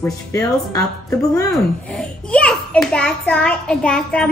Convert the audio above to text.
Which fills up the balloon. Yes, and that's our